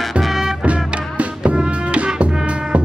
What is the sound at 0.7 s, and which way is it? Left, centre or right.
Music, right.